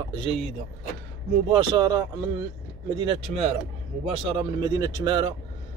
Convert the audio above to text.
جيدة. مباشرة من مدينة تمارة، مباشرة من مدينة تمارة.